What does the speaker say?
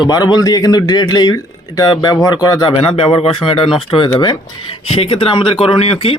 তো 12 ভোল্ট দিয়ে কিন্তু ডিরেক্টলি এটা ব্যবহার করা যাবে না, ব্যবহার করার সময় এটা নষ্ট হয়ে যাবে। সেক্ষেত্রে আমাদের করণীয় কি?